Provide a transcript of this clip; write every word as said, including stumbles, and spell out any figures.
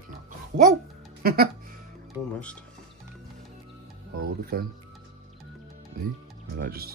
Whoa! Almost. Hold the phone. See? I like just.